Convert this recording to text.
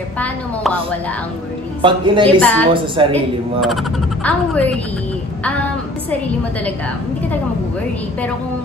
Paano mawawala ang worries? Pag inalis Diba? Mo sa sarili mo. Ang worry, sa sarili mo talaga, hindi ka talaga mag-worry. Pero kung